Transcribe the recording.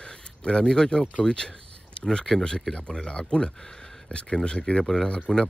El amigo Djokovic no es que no se quiera poner la vacuna, es que no se quiere poner la vacuna.